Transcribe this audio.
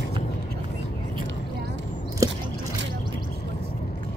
Truck right here. Yeah. I digged it up with this one stick.